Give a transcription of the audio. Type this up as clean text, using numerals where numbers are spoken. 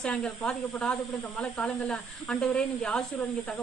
விவசாயங்கள் பாதிக்கப்படாதபடி இந்த மழை காலங்கள்ல ஆண்டவரே நீங்க ஆசீர்வதிங்க.